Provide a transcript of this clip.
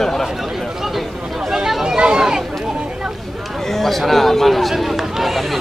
No pasa nada, hermano, si no cambie.